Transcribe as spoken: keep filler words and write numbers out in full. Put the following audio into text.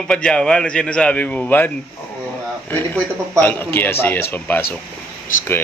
Pajama na sinasabi mo, Ban. Oo nga. Pwede po ito pagpasok ng mga Pang, yes, bata. yes, pampasok. Square.